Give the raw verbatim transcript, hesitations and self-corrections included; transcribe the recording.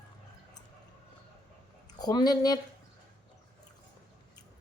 ขมนิดๆ